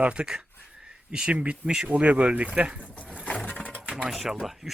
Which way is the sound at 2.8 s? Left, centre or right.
Left.